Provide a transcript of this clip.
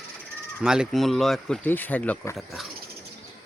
মালিক মূল্য 1,60,00,000 টাকা।